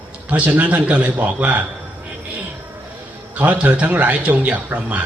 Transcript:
เพราะฉะนั้นท่านก็เลยบอกว่า ขอเธอทั้งหลายจงอย่าประมาท